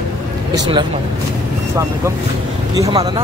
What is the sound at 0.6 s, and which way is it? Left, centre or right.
Speech, centre.